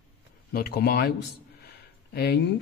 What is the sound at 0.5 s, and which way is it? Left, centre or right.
Speech, left.